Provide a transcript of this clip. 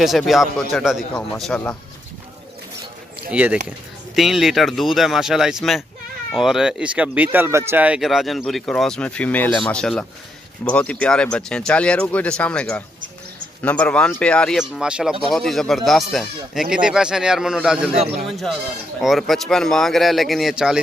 से भी आपको चटा दिखाऊं माशाल्लाह। ये देखें 3 लीटर दूध है माशाल्लाह इसमें, और इसका बीतल बच्चा है कि राजनपुरी क्रॉस में फीमेल है माशाल्लाह। बहुत ही प्यारे बच्चे हैं। चल यार कोई सामने का नंबर 1 पे आ रही है माशाल्लाह, बहुत ही ज़बरदस्त है। ये कितने पैसे हैं यार मनु डाल जल्दी। और 55 मांग रहा है लेकिन ये 40।